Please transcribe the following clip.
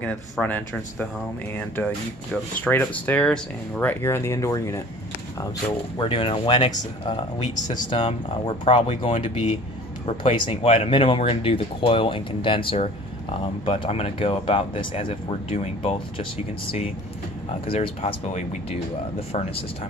At the front entrance of the home, and you can go straight up the stairs, and we're right here on the indoor unit. So we're doing a Lennox Elite system. We're probably going to be replacing, well, at a minimum we're going to do the coil and condenser, but I'm going to go about this as if we're doing both, just so you can see, because there's a possibility we do the furnace this time.